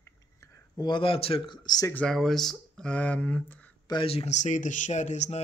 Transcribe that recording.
Well, that took 6 hours, but as you can see, the shed is now